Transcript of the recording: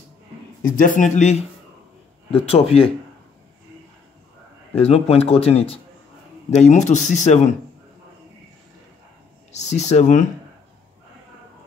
It's definitely the top here. There's no point cutting it. Then you move to C7. C7.